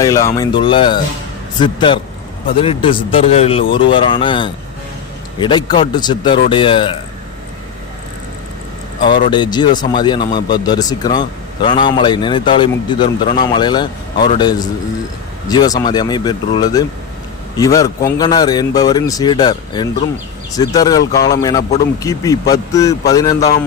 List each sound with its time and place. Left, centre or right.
0.0 s speech: centre
9.3 s speech: centre